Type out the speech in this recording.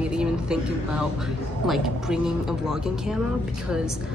Even thinking about like bringing a vlogging camera because